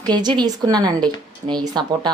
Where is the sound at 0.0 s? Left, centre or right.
Centre.